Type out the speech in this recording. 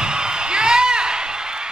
Yeah!